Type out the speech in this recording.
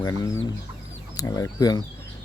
มือน อะไรเฟือง